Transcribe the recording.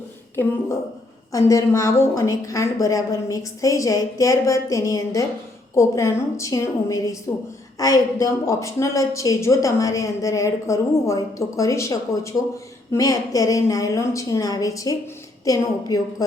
કે અંદર માવો અને ખાંડ બરાબર મિક્સ થઈ જાય ત્યારબાદ તેની અંદર કોપરાનું છીણ ઉમેરીશું. આ એકદમ ઓપ્શનલ જ છે, જો તમારે અંદર એડ કરવું હોય તો કરી શકો છો. મેં અત્યારે નાયલોન છીણ આવે છે તેનો ઉપયોગ.